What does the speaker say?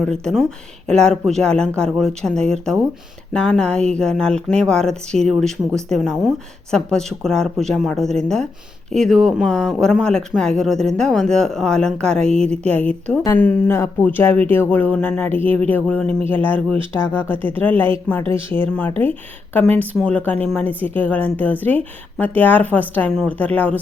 ನೋಡಿರ್ತೇನೆ. ಎಲ್ಲಾರು ಪೂಜೆ ಅಲಂಕಾರಗಳು ಚೆಂದಾಗಿರ್ತಾವೆ. ನಾನು ಈಗ 4ನೇ ವಾರದ ಸೀರೆ ಉಡಿಸಿ ಮುಗಿಸ್ತೇವೆ ನಾವು ಸಂಪತ್ ಶುಕ್ರವಾರ ಪೂಜೆ ಮಾಡೋದ್ರಿಂದ. ಇದು ವರಮಹಾಲಕ್ಷ್ಮಿ ಆಗಿರೋದ್ರಿಂದ ಒಂದು ಅಲಂಕಾರ ಈ ರೀತಿಯಾಗಿತ್ತು. ನನ್ನ ಪೂಜಾ ವಿಡಿಯೋಗಳು, ನನ್ನ ಅಡುಗೆ ವಿಡಿಯೋಗಳು ನಿಮಗೆಲ್ಲರಿಗೂ ಇಷ್ಟ ಆಗಾಕತ್ತಿದ್ರೆ ಲೈಕ್ ಮಾಡಿರಿ, ಶೇರ್ ಮಾಡಿರಿ, ಕಮೆಂಟ್ಸ್ ಮೂಲಕ ನಿಮ್ಮ ಅನಿಸಿಕೆಗಳನ್ನು ತಿಳಿಸ್ರಿ. ಮತ್ತು ಯಾರು ಫಸ್ಟ್ ಟೈಮ್ ನೋಡ್ತಾರಲ್ಲ ಅವರು.